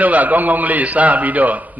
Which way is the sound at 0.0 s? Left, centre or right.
Right.